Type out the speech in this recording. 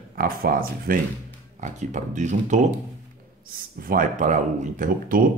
A fase vem aqui para o disjuntor, vai para o interruptor.